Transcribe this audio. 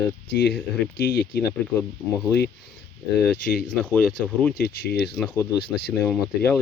Ті грибки, які, наприклад, могли чи знаходяться в ґрунті, чи знаходились на насінневому матеріалі.